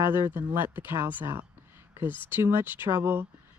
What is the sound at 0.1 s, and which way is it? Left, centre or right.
Speech, right.